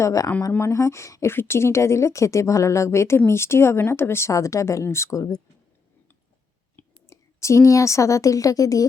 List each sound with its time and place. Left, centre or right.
0.0 s speech: left
4.3 s speech: left
6.8 s whispering: left
7.1 s speech: left